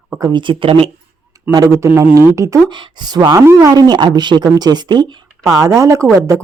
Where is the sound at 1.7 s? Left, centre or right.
Right.